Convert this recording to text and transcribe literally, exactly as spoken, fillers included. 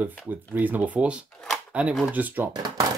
With reasonable force, and it will just drop.